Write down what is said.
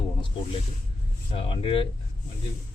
പോകണം സ്കൂളിലേക്ക്. വണ്ടി.